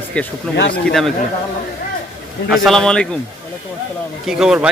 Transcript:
আজকে শুকনো মরিচ কি দামে কিলো? আসসালামু আলাইকুম, কি খবর ভাই?